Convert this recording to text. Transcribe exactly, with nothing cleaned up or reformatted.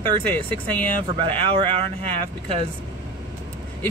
Thursday at six A M for about an hour, hour and a half, because if